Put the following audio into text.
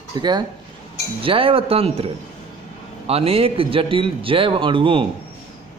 ठीक है। जैव तंत्र अनेक जटिल जैव अणुओं।